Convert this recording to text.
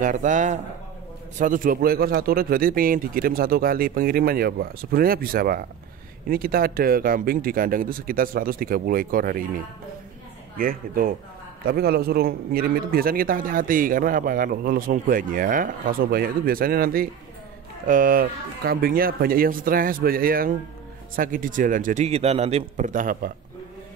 Jakarta 120 ekor satu rit berarti pengen dikirim satu kali pengiriman ya, Pak. Sebenarnya bisa, Pak. Ini kita ada kambing di kandang itu sekitar 130 ekor hari ini. Oke, itu. Tapi kalau suruh ngirim itu biasanya kita hati-hati karena apa? Kalau langsung banyak itu biasanya nanti kambingnya banyak yang stres, banyak yang sakit di jalan. Jadi kita nanti bertahap, Pak.